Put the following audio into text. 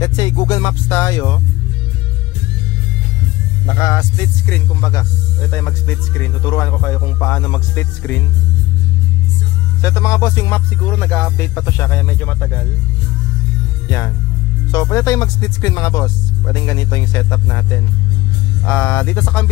Let's say Google Maps tayo. Naka-split screen kumbaga. Pwede tayo mag-split screen. Tuturuan ko kayo kung paano mag-split screen. So ito mga boss, yung map siguro nag-update pa to siya kaya medyo matagal. Yan. So pwede tayo mag-split screen mga boss. Pwedeng ganito yung setup natin. Dito sa